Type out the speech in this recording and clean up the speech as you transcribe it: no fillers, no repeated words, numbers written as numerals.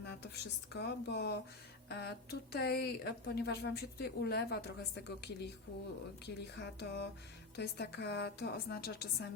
Na to wszystko, bo tutaj, ponieważ Wam się tutaj ulewa trochę z tego kielicha, to jest taka, to oznacza czasami.